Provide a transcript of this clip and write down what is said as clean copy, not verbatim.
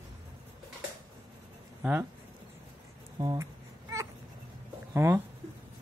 હા, હું.